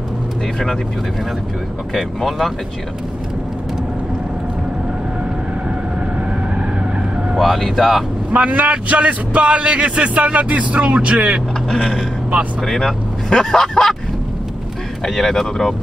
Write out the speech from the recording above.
Devi frenare di più, devi frenare di più. Ok, molla e gira. Qualità. Mannaggia le spalle che si stanno a distruggere. Basta. Frena. E gliel'hai dato troppo.